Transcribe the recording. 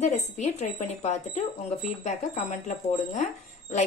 இந்த ரெசிபியை ட்ரை பண்ணி பார்த்துட்டு உங்க ஃபீட்பேக்கை கமெண்ட்ல போடுங்க. லைக்.